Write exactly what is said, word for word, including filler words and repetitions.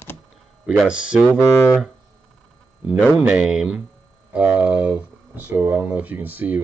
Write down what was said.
We got a silver no name of, so I don't know if you can see.